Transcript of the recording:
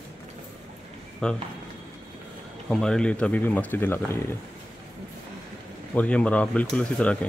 पर हमारे लिए तो अभी भी मस्जिद ही लग रही है। और ये मराब बिल्कुल इसी तरह के।